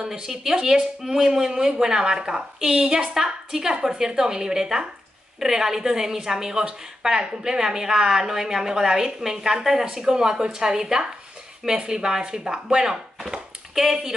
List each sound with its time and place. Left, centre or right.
0.0 s a woman's voice: centre